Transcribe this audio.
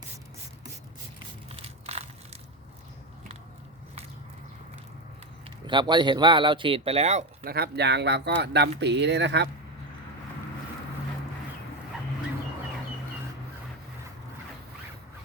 ครับก็จะเห็นว่าเราฉีดไปแล้วนะครับ ยางเราก็ดำปีเลยนะครับ